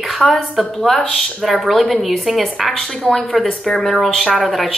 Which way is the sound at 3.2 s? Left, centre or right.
Centre.